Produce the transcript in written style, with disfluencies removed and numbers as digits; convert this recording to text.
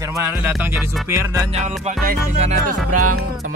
Firman hari datang jadi supir dan jangan lupa guys, di sana tuh seberang.